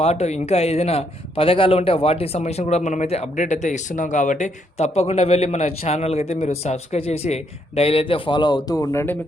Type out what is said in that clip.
పాటు ఇంకా ఏదైనా పథకాలు ఉంటే వాటికి సంబంధించిన కూడా మనమైతే అప్డేట్ అయితే ఇస్తున్నాం. కాబట్టి తప్పకుండా వెళ్ళి మన ఛానల్కి అయితే మీరు సబ్స్క్రైబ్ చేసి డైలీ అయితే ఫాలో అవుతూ ఉండండి. మీకు.